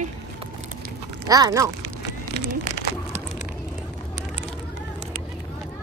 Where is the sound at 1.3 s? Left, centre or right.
Centre.